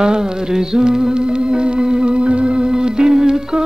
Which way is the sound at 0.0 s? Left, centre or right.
Centre.